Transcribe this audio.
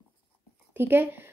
ठीक है।